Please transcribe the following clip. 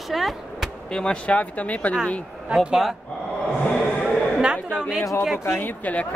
Tem uma chave também pra ninguém roubar. Aqui, ó. Naturalmente que aqui rouba o carrinho, porque ele é